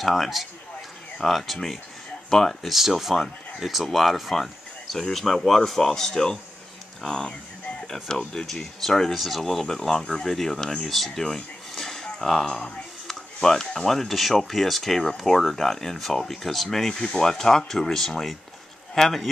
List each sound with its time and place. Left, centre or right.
0.0 s speech: centre
2.2 s speech: centre
2.6 s speech: centre
10.9 s speech: centre
11.2 s a sound: centre
13.0 s speech: centre